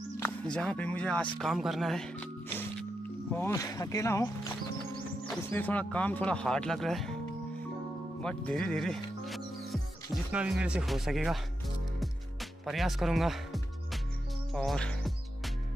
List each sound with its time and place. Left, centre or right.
0.2 s speech: centre
8.2 s speech: centre
12.0 s music: centre